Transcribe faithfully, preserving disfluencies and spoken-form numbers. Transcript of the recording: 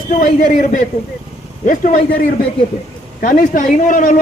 ಎಷ್ಟು ವೈದ್ಯರು ಇರಬೇಕು? ಎಷ್ಟು ವೈದ್ಯರು ಇರಬೇಕಿತ್ತು? ಕನಿಷ್ಠ ಐನೂರ ನಲ್ವತ್ತು.